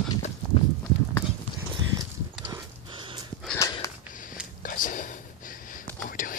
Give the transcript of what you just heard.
Guys, what we're doing?